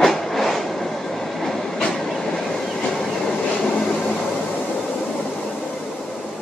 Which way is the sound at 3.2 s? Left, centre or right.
Left.